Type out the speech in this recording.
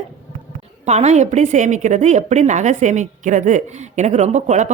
பணம் எப்படி சேமிக்கிறது, எப்படி நகை சேமிக்கிறது, எனக்கு ரொம்ப குழப்பம்.